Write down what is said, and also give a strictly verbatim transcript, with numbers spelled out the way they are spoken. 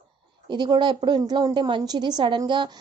ఇది కూడా ఎప్పుడు ఇంట్లో ఉంటే మంచిది. సడన్గా.